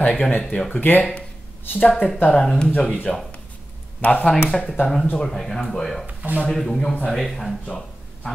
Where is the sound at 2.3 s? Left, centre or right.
Centre.